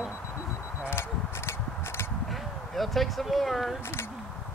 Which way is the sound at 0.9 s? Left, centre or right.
Left.